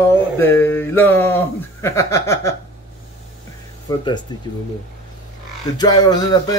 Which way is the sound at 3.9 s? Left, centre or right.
Centre.